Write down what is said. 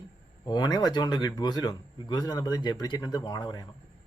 ഓനെ വെച്ചുകൊണ്ട് ബിഗ് ബോസിൽ വന്നു. ബിഗ് ബോസിൽ വന്നപ്പോൾ ജബ്രി ചേട്ടനടുത്ത് പോണ പ്രേമം.